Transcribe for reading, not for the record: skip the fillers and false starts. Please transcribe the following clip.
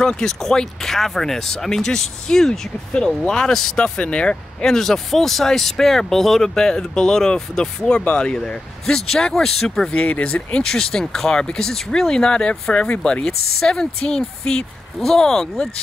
Trunk is quite cavernous. I mean, just huge. You could fit a lot of stuff in there, and there's a full-size spare below the floor body there. This Jaguar Super V8 is an interesting car because it's really not for everybody. It's 17 feet long.